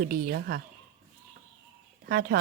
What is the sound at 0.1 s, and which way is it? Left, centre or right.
Speech, right.